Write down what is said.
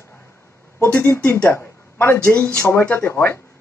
প্রতিদিন 3টা হয়, মানে যেই সময়টাতে হয়।